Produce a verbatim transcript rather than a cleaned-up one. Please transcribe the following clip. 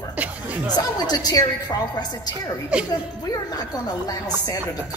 So I went to Terry Crawford. I said, Terry, gonna, we are not gonna allow Sandra to